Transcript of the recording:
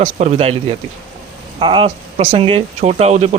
પર વિદાય લીધી હતી. આ પ્રસંગે છોટાઉદેપુર.